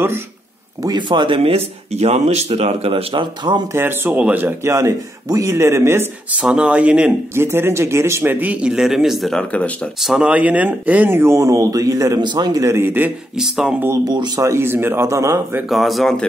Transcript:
Bu ifademiz yanlıştır arkadaşlar. Tam tersi olacak. Yani bu illerimiz sanayinin yeterince gelişmediği illerimizdir arkadaşlar. Sanayinin en yoğun olduğu illerimiz hangileriydi? İstanbul, Bursa, İzmir, Adana ve Gaziantep.